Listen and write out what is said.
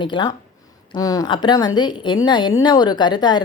பண்ணிக்கலாம். அப்புறம் வந்து என்ன என்ன ஒரு கருத்தாக.